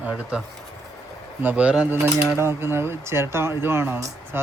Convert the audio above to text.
അടുത്ത എന്നാ വേറെ എന്തെന്നാ ഞാൻ അവിടെ നോക്കുന്നത്? ചിരട്ട ഇത് വേണോ?